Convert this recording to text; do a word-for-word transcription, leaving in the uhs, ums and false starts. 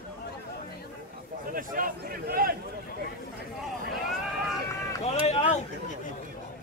All right, Al.